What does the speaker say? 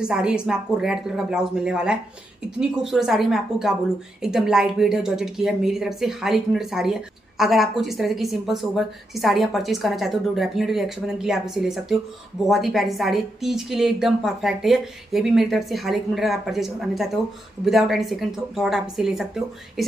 साड़ी, इसमें आपको red colour का ब्लाउज मिलने वाला है। इतनी खूबसूरत साड़ी मैं आपको क्या बोलूँ, एकदम लाइट वेट है, जॉर्जेट की है। मेरी तरफ से हाईली रिकमेंडेड साड़ी है। अगर आप कुछ इस तरह की सिंपल सोबर सी साड़ियाँ परचेज करना चाहते हो तो डेफिनेटली रक्षाबंधन के लिए आप इसे ले सकते हो। बहुत ही प्यारी साड़ी है, तीज के लिए एकदम परफेक्ट है। ये भी मेरी तरफ से हाईली रिकमेंडेड, आप परचेज करना चाहते हो तो without any second thought आप इसे ले सकते हो। इसे।